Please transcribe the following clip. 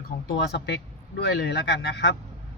ของตัวสเปคด้วยเลยแล้วกันนะครับ